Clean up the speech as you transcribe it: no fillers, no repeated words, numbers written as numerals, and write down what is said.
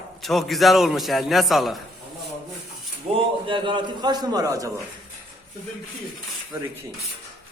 Çok güzel olmuş, eline sağlık. Bu dekoratif kaç numara acaba? 02. 02.